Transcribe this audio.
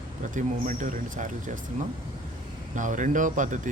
ప్రతి మూమెంట్ 2 సార్లు చేస్తున్నాం. నా రెండవ పద్ధతి.